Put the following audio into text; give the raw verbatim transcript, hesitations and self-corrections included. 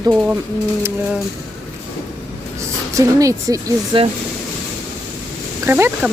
До м, е, стільниці із креветками.